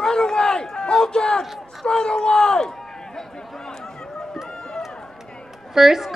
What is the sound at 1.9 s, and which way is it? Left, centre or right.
Speech, left.